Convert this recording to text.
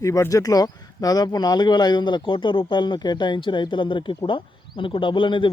ఈ బడ్జెట్లో దాదాపు 4,500 కోట్ల రూపాయలను కేటాయించి రైతులందరికీ కూడా మనకు డబ్బులు అనేది.